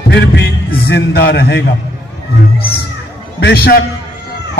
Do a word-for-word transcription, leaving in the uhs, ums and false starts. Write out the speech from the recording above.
फिर भी जिंदा रहेगा। बेशक।